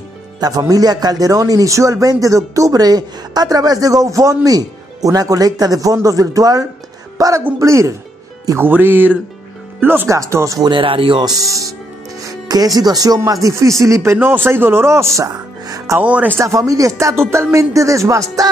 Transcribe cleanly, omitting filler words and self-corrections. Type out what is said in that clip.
La familia Calderón inició el 20 de octubre a través de GoFundMe una colecta de fondos virtual para cumplir y cubrir los gastos funerarios. Qué situación más difícil y penosa y dolorosa. Ahora esta familia está totalmente devastada.